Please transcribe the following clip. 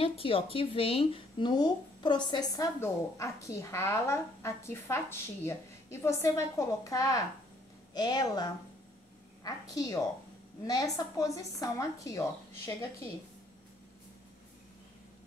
Aqui, ó, que vem no processador. Aqui rala, aqui fatia. E você vai colocar ela aqui, ó, nessa posição aqui, ó. Chega aqui.